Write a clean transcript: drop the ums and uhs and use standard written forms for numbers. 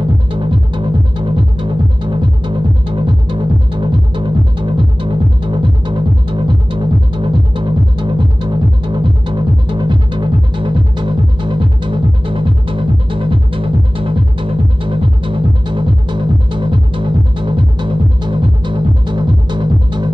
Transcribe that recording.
(no speech)